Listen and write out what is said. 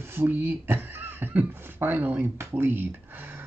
Flee, and finally plead.